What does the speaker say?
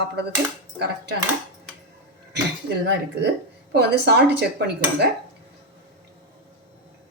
சாப்பிட்றதுக்கு கரெக்டான இதில் தான் இருக்குது. இப்போ வந்து சால்ட்டு செக் பண்ணிக்கோங்க.